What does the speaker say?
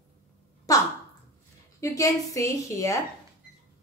Palm. You can see here.